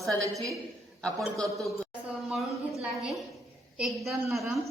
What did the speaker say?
मसाल्याची आपण करतो. असं मळून घेतलं आहे, एकदम नरम.